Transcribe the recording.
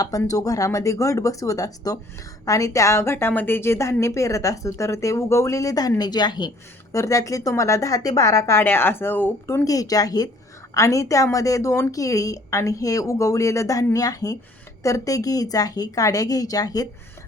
आपण जो घरामध्ये घट बसवत असतो आणि त्या घटामध्ये जे धान्य पेरत असतो तर ते उगवलेले धान्य जे आहे तर त्यातले तुम्हाला 10 ते 12 काड्या असं उपटून घ्यायच्या आहेत आणि त्यामध्ये 2 केळी आणि हे उगवलेलं धान्य आहे तर ते घ्यायचं आहे, काड्या घ्यायच्या आहेत.